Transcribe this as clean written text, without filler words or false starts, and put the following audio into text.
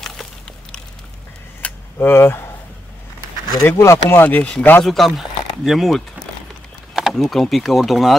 De regulă acum, deci gazul cam de mult lucră un pic ordonat.